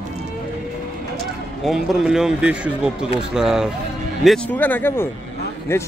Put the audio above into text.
11 million 500 bo'pti do'stlar. Necha tug'gan aka bu? Necha?